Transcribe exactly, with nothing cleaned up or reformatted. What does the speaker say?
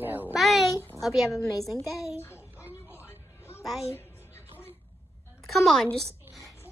Bye. Hope you have an amazing day. Bye. Come on, just.